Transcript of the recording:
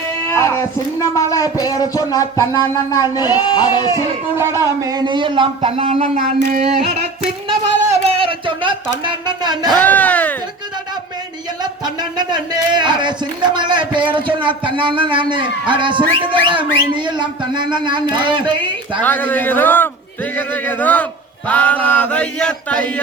அட சின்ன மலை பேர சொன்னா தன்னான நானு. அட சிலுக்குதடா மேனி எல்லாம் தன்னான நானு. அட சின்ன மலை வேற சொன்னா தன்னண்ணே, இருக்குதடா மேனி எல்லாம் தன்னண்ணே. அட சின்ன மலை பேர சொன்னா தன்னான நானு. அட சிலுக்குதடா மேனி எல்லாம் தன்னான நானு. தகதிகதோம் திகதிகதோம் தாதாதைய தைய.